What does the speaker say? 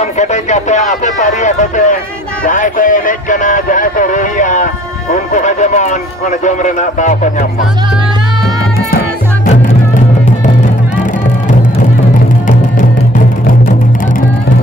ᱠᱮᱴᱮᱡ ᱠᱟᱛᱮ ᱟᱯᱮ ᱯᱟᱹᱨᱤᱭᱟ ᱠᱚᱯᱮ, ᱡᱟᱦᱟᱸᱭ ᱠᱚ ᱮᱱᱮᱡ ᱠᱟᱱᱟ, ᱡᱟᱦᱟᱸᱭ ᱠᱚ ᱨᱩᱭᱮᱜᱼᱟ, ᱩᱱᱠᱩ ᱦᱚᱸ ᱡᱮᱢᱚᱱ ᱚᱱᱟ ᱡᱚᱢ ᱨᱮᱱᱟᱜ ᱫᱟᱣ ᱠᱚ ᱧᱟᱢ ᱢᱟ᱾